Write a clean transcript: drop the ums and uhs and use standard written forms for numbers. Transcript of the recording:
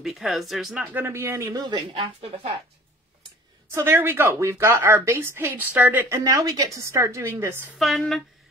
Because there's not going to be any moving after the fact. So there we go. We've got our base page started, and now we get to start doing this fun